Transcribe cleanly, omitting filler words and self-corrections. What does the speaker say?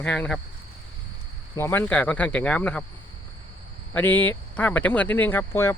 ห่างๆนะครับ หัวมันก็ค่อนข้างจะงามนะครับ อันนี้ภาพอาจจะเหมือนนิดนึงครับเพราะว่า